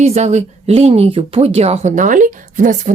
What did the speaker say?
Різали лінію по діагоналі, в нас